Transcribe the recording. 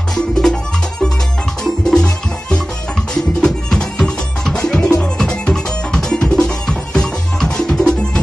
(no speech)